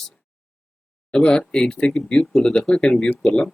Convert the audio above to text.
আবার এইট থেকে বিয়োগ করলে দেখো, এখানে বিয়োগ করলাম।